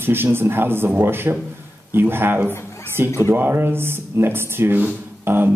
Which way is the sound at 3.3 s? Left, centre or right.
Right.